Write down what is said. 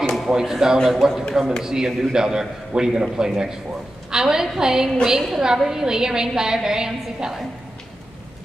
Points down on what to come and see and do down there. What are you going to play next for us? I want to be playing Waiting for Robert E. Lee, arranged by our very own Sue Keller.